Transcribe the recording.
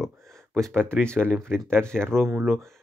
Pues Patricio, al enfrentarse a Rómulo,